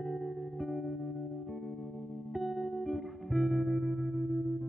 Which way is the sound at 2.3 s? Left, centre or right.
Centre.